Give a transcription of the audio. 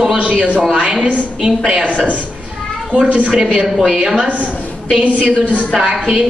Antologias online e impressas. Curte escrever poemas, tem sido destaque.